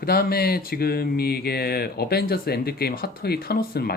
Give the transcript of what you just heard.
그 다음에 지금 이게 어벤져스 엔드게임 핫토이 타노스는.